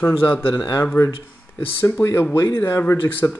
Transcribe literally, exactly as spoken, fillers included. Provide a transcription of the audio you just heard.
Turns out that an average is simply a weighted average, except